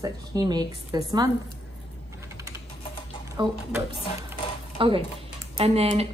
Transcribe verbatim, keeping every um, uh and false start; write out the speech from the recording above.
That he makes this month. Oh, whoops. Okay, and then